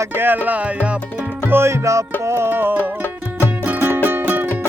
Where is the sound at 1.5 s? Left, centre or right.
Right.